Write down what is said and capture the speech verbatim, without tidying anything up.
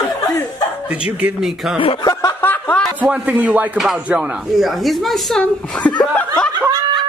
Did you give me cum? What's one thing you like about Jonah? Yeah, he's my son.